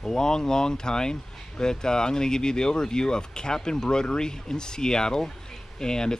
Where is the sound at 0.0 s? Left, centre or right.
Centre.